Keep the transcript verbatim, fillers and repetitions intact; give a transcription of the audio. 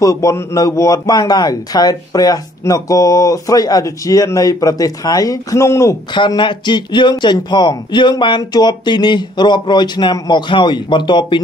ធ្វើបុណ្យនៅវត្តបាងដាវ ខេត្តព្រះនគរស្រីអយុធ្យានៃប្រទេសថៃ ក្នុងនោះខណៈជីកយើងចេញផង យើងបានជាប់ទីនេះរាប់រយឆ្នាំមកហើយ។ បន្ទាប់ពី